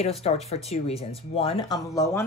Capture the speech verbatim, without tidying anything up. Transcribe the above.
Starch for two reasons. One, I'm low on